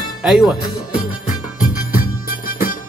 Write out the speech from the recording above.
أيوه.